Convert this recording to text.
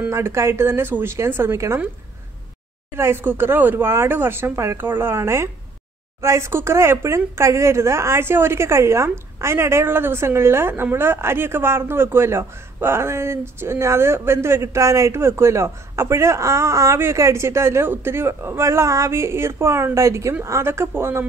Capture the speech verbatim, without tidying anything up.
നടുക്കായിട്ട് തന്നെ സൂക്ഷിക്കാൻ ശ്രമിക്കണം. റൈസ് കുക്കർ ഒരുപാട് വർഷം പഴക്കമുള്ളതാണ്. റൈസ് കുക്കർ എപ്പോഴും കഴുകരുത്, ആഴ്ച ഒരിക്കൽ കഴുകാം. അതിനിടയിലുള്ള ദിവസങ്ങളിൽ നമ്മൾ അരിയൊക്കെ വാർന്ന് വെക്കുമല്ലോ, അത് വെന്ത് കിട്ടാനായിട്ട് വെക്കുമല്ലോ. അപ്പോൾ ആ ആവിയൊക്കെ അടിച്ചിട്ട് അതിൽ ഒത്തിരി വെള്ളം ആവി ഈർപ്പം ഉണ്ടായിരിക്കും. അതൊക്കെ.